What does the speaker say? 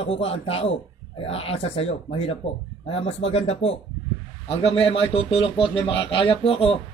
Ka ang tao ay aasa sa iyo. Mahirap po. Kaya mas maganda po, hanggang may maitutulong po at may makakaya po ako.